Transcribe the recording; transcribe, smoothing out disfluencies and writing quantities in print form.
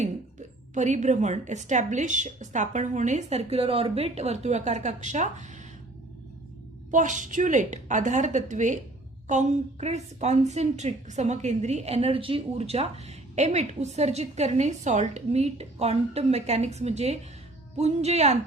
परिभ्रमण, एस्टॅब्लिश स्थापन होणे, सर्क्युलर ऑर्बिट वर्तुळाकार कक्षा, पॉस्च्युलेट आधारतत्वे, कॉन्सेंट्रिक समकेंद्री, एनर्जी ऊर्जा, एमिट उत्सर्जित करणे, सॉल्ट मीठ, क्वांटम मेकॅनिक्स म्हणजे पुंज.